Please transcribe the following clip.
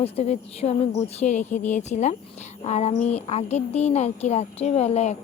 সমস্ত কিছু আমি গুছিয়ে রেখে দিয়েছিলাম। আর আমি আগের দিন আর কি রাত্রিবেলায়।